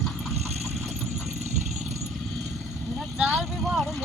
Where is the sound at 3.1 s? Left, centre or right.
Centre.